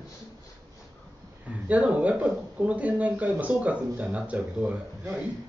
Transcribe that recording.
いやでもやっぱりこの展覧会、まあ、総括みたいになっちゃうけど、いや、いい。